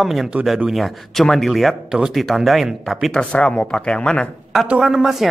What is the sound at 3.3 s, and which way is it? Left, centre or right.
Speech, left.